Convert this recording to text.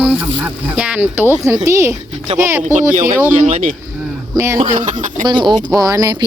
ย่านตกซั่นติ เฉพาะผมคนเดียวก็เอียงแล้วนี่ แม่นอยู่ เบิ่งโอปอแน่พี่